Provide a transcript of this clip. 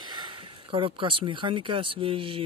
Коробкасы механика, свежий.